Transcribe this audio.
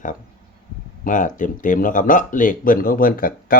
ครับ มาเต็มๆ เนาะครับเนาะ เลขเบิ้ลของเพิ่นกับ